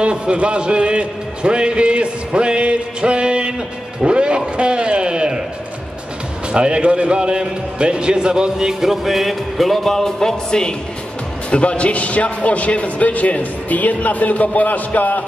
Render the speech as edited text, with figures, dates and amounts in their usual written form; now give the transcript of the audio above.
Waży Travis Freight Train Walker. A jego rywalem będzie zawodnik grupy Global Boxing. 28 zwycięstw i jedna tylko porażka.